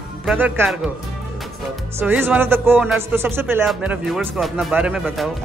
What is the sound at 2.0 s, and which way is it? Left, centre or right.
Speech, centre.